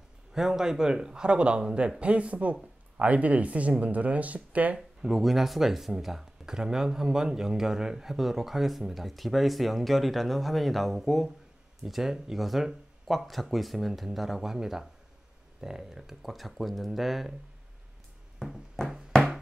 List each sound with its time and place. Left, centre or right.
0.3 s speech: centre; by 4.7 s right
4.7 s speech: centre